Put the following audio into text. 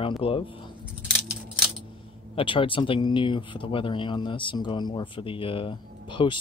Round glove. I tried something new for the weathering on this. I'm going more for the post.